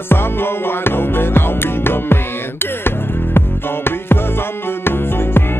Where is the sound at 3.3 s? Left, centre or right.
Left.